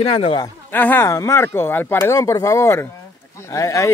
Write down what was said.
Va. Ajá, Marco, al paredón, por favor. Ahí.